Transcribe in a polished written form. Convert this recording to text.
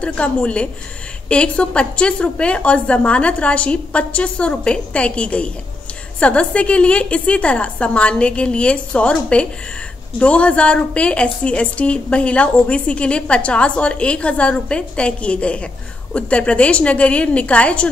का मूल्य 125 रुपये और जमानत राशि 2500 रुपये तय की गई है। सदस्य के लिए इसी तरह सामान्य के लिए 100 रुपये, 2000 रुपये, SC ST महिला OBC के लिए 50 और 1000 रुपये तय किए गए हैं। उत्तर प्रदेश नगरीय निकाय।